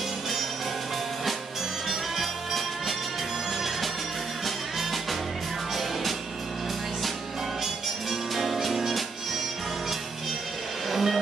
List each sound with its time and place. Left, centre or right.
1.9 s music: centre
7.6 s music: centre
10.9 s music: centre